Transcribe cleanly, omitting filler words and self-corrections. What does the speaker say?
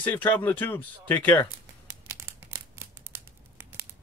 Safe traveling the tubes. Take care.